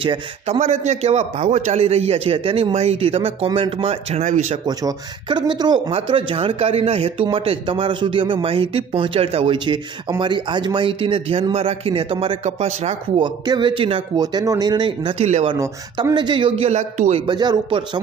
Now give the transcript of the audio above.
છે. તમારે ત્યાં કેવા ભાવો ચાલી રહ્યા છે તેની માહિતી તમે કોમેન્ટમાં જણાવી શકો છો. ખેડૂત મિત્રો, માત્ર જાણકારીના હેતુ માટે જ તમારા સુધી અમે માહિતી પહોંચાડતા હોય છે. અમારી આ જ માહિતીને ધ્યાનમાં રાખીને તમારે કપાસ રાખવો કે વેચી નાખવો તેનો નિર્ણય નથી લેવાનો. તમને જે યોગ્ય લાગતું હોય બજાર ઉપર.